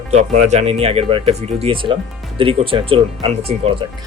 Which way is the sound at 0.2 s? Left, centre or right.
Right.